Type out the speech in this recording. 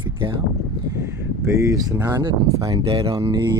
Cacao. Beused and hunted and phoned Dad on the